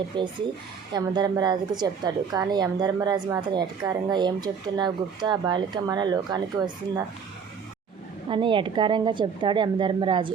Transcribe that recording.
చెప్పేసి యమధర్మరాజుకు చెప్తాడు. కానీ యమధర్మరాజు మాత్రం ఎటకారంగా, ఏం చెప్తున్నావు గుప్తా, ఆ బాలిక మన లోకానికి వస్తుందా అని ఎటకారంగా చెప్తాడు యమధర్మరాజు.